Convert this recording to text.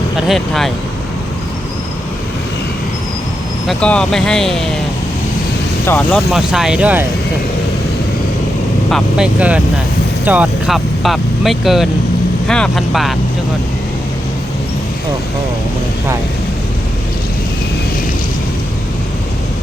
ประเทศไทย แล้วก็ไม่ให้ จอดรถมอเตอร์ไซค์ด้วย ปรับไม่เกินนะจอดขับปรับไม่เกิน 5,000 บาททุกคน โอ้โหเมืองไทย